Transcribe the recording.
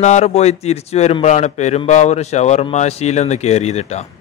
മൂന്നാറ് പോയി തിരിച്ചു വരുമ്പോഴാണ് പെരുമ്പാവൂർ ഷവർമാശിയിലൊന്ന് കയറിയത് കേട്ടോ.